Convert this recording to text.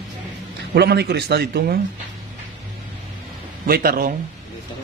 Wala man ay kurista dito nga. Way tarong.